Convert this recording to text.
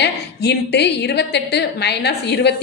Into 28 minus இருபத்தி.